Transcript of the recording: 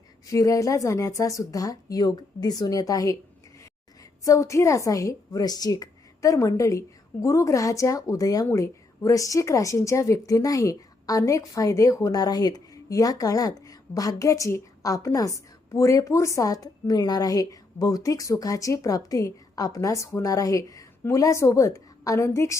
फिरायला जाण्याचा सुद्धा योग दिसून येत आहे. चौथी रास आहे वृश्चिक. तर मंडळी, गुरुग्रहाच्या उदयामुळे वृश्चिक राशींच्या व्यक्तींनाही अनेक फायदे होणार आहेत. या काळात भाग्याची आपणास पुरेपूर साथ मिळणार आहे. भौतिक सुखाची प्राप्ती आपणास होणार आहे. मुलासोबत आनंदी.